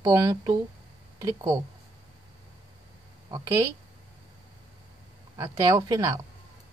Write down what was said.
Ponto tricô, ok? Até o final.